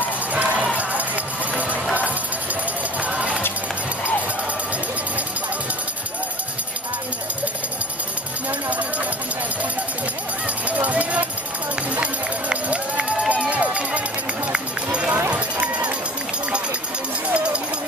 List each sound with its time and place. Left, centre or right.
0.3 s jingle bell: right
3.0 s music: right
8.5 s music: right
10.7 s music: right
11.7 s run: right
17.3 s run: right